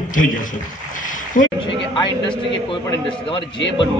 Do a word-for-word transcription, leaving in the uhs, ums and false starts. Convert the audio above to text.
થઈ જશે. છે કે આ ઇન્ડસ્ટ્રી કે કોઈ પણ ઇન્ડસ્ટ્રી, તમારે જે બનવું.